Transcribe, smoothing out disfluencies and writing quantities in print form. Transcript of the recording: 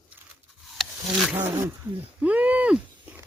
다른 사람은.